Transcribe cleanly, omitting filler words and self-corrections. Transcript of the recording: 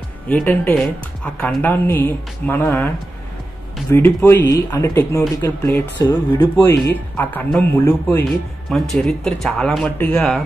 ఏంటంటే ఆ ఖండాన్ని మన విడిపోయి, అంటే టెక్టోనికల్ ప్లేట్స్ విడిపోయి ఆ ఖండం మునిగిపోయి మన చరిత్ర చాలా మట్టుగా.